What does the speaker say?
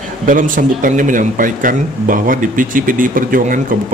Dalam sambutannya menyampaikan bahwa DPC PDI Perjuangan Kabupaten